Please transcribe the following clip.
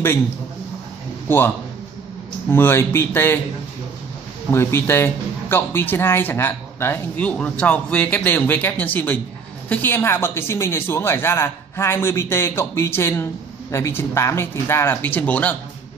Bình của 10 pi t, 10 pi t cộng pi trên 2 chẳng hạn. Đấy, anh ví dụ cho V kép D bằng V kép nhân sin bình. Thế khi em hạ bậc cái sin bình này xuống phải ra là 20 pi t cộng pi trên đây, pi trên 8 đi thì ra là pi trên 4 không?